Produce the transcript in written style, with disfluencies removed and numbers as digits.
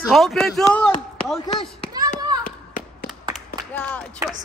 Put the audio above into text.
Paw Patrol. Alkış. Bravo. Ya çok.